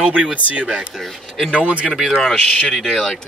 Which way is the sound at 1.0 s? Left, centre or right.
Centre.